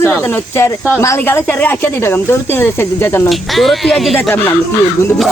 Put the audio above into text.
যেতাম না, স্যার মালিক আলে স্যার আইসা দিতাম, তোর তুই যেতাম না, তোর তুই আজ যেতাম না, তুই বন্ধু।